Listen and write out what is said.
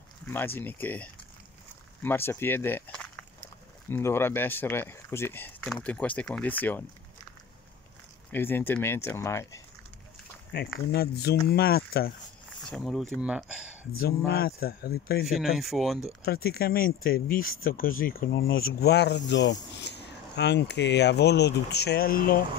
Immagini che il marciapiede non dovrebbe essere così tenuto in queste condizioni. Evidentemente ormai. Ecco, una zoomata. Facciamo l'ultima zoomata, riprende fino in fondo. Praticamente visto così con uno sguardo anche a volo d'uccello.